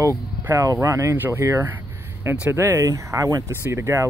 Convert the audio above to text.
Old pal Ron Angel here, and today I went to see the